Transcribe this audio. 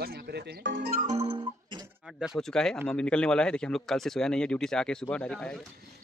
यहाँ पे रहते हैं। 8-10 हो चुका है, हम अभी निकलने वाला है। देखिए हम लोग कल से सोया नहीं है, ड्यूटी से आके सुबह डायरेक्ट आया।